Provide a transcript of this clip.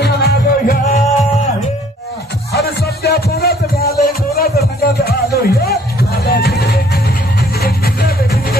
आलो या. अरे समध्या पुरात झालंय, जोरात रंगात आलो या.